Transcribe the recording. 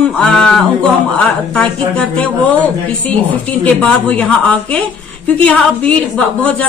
उनको हम ताकीद करते हैं, वो किसी 15 के बाद वो यहाँ आके, क्योंकि यहाँ अब भीड़ बहुत ज्यादा।